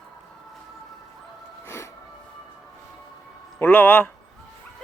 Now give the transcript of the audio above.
올라와.